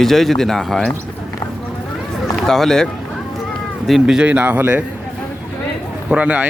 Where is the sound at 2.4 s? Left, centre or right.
Centre.